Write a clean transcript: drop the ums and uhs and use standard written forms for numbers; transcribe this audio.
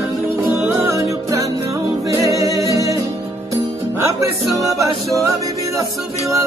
O olho pra não ver. A pressão abaixou, a bebida subiu.